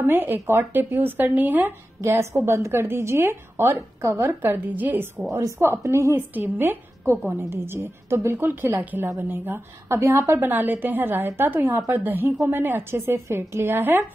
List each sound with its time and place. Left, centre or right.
0.0 s a woman's voice: right
2.0 s a woman's voice: right
5.3 s a woman's voice: right
6.1 s a woman's voice: right
9.8 s a woman's voice: right
10.4 s a woman's voice: right